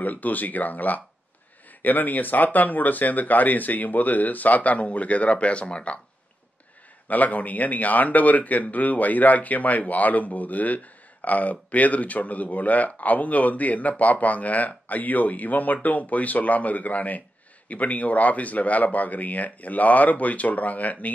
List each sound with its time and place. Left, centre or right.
0.0 s speech: left
7.1 s speech: left